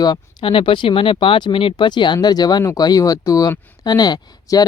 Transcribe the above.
અને પછી મને 5 મિનિટ પછી અંદર જવાનું કહ્યું હતું. અને જ્યારે